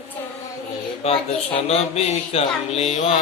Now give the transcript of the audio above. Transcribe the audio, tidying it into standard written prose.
বাদশা নবী কামলিওয়ালা।